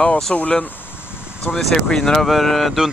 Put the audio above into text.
Ja, solen som ni ser skiner över.